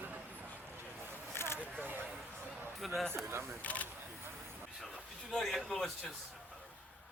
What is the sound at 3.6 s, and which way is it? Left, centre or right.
Speech, left.